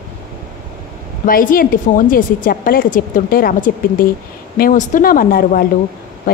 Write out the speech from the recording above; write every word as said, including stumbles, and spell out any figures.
Vyjayanthi phone చేసి చెప్పలేక చెప్తుంటే రమ చెప్పింది. మేము వస్తున్నామన్నారు వాళ్ళు.